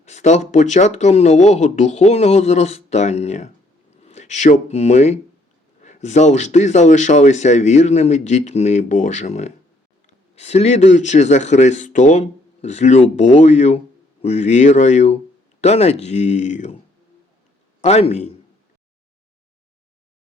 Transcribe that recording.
Став початком нового духовного зростання, щоб ми завжди залишалися вірними дітьми Божими, слідуючи за Христом з любов'ю, вірою та надією. Амінь.